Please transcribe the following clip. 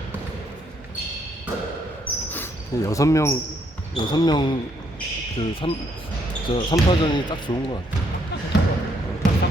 여섯 명, 3파전이 딱 좋은 것 같아.